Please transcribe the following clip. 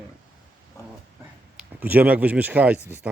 Powiedziałem, jak weźmiesz hajs, dostaniesz.